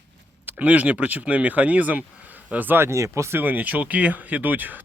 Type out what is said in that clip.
Нижній причіпний механізм, задні посилені чулки йдуть.